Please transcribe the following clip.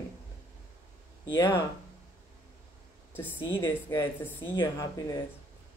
Yeah, to see this, guys, to see your happiness.